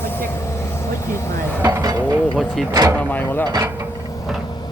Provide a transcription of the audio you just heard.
ไปเช็คไปฉีดใหม่ โอ้หัวฉีดมาใหม่หมดแล้ว